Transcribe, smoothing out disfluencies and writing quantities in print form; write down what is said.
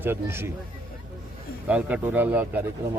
दिवशी तालकटोराला कार्यक्रम.